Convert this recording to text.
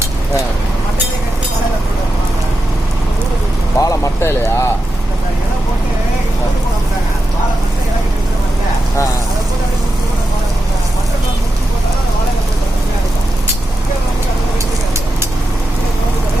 ஆ. மட்டையிலே கட்டி வாழையில போட்டு வைப்பாங்க. வாழை மட்டை இல்லையா? இந்த இலை போட்டு மூடி போட மாட்டாங்க. வாழை மட்டை இலை கட்டி வச்சிருப்பாங்கல்ல, அதை போட்டு அப்படியே முடிச்சு போட்டு வாழை போடுவாங்க. மட்டை குழம்பு முடிச்சு போட்டாலும் அந்த வாழையில போட்டு கம்மியாக இருக்கும். சிக்கன் குழம்புக்கு அந்த மாதிரி இருக்காது. சிக்கன் குழம்பு.